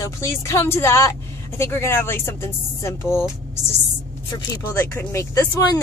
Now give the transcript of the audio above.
So please come to that. I think we're gonna have like something simple. It's just for people that couldn't make this one.